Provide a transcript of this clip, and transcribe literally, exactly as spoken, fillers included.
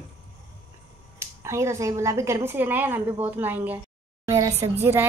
हाँ ये तो सही बोला, अभी गर्मी से है ना, हम भी बहुत नहाएंगे। मेरा सब्जी रहा।